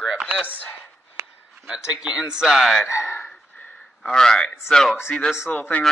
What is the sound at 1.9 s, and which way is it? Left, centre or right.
Speech, centre.